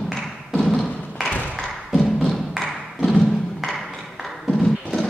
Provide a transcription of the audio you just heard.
(no speech)